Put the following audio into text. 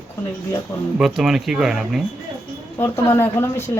বিয়ে করবো। বর্তমানে কি করেন আপনি? বর্তমানে এখন আমি সেলাই।